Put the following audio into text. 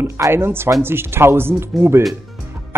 21.000 Rubel.